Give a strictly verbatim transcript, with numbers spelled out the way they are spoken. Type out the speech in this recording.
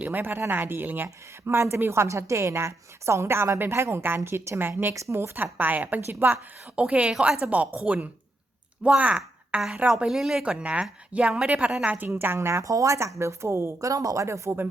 รือไม่พัฒนาดีอะไรเงี้ย มันจะมีความชัดเจนนะสองดาบมันเป็นไพ่ของการคิดใช่ไหม next move ถัดไปอ่ะมันคิดว่า โอเคเขาอาจจะบอกคุณ ว่าอ่ะเราไปเรื่อยๆก่อนนะ ยังไม่ได้พัฒนาจริงจังนะ เพราะว่าจาก The Fool ก็ต้องบอกว่า The Fool เป็น